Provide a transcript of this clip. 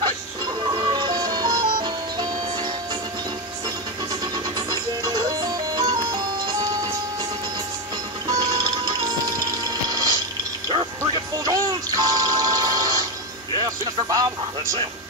Sir Forgetful Jones. Yes, Sinister Bob. That's him.